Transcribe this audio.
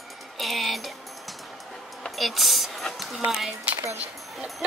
And it's my brother.